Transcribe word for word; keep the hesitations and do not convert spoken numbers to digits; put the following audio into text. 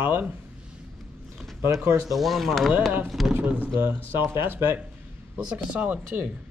But of course, the one on my left, which was the soft aspect, looks like a solid too.